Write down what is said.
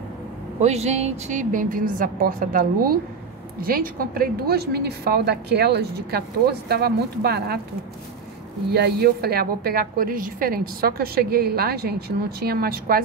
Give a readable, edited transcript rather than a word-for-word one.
Oi, gente, bem-vindos à Porta da Lu. Gente, comprei duas mini faldas daquelas de 14, tava muito barato. E aí eu falei, ah, vou pegar cores diferentes. Só que eu cheguei lá, gente, não tinha mais quase.